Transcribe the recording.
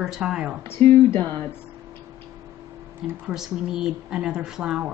Tile. 2 dots. And of course we need another flower.